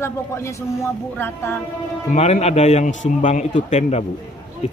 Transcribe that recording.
Pokoknya semua Bu rata. Kemarin ada yang sumbang itu tenda, Bu.